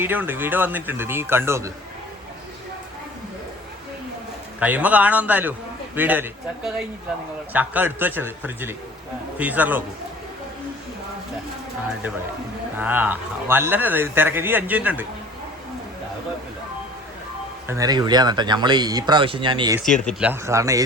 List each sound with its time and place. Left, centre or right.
0.0 s speech: centre
4.6 s a man's voice: centre
12.7 s speech: centre
17.7 s speech: centre
19.8 s speech: centre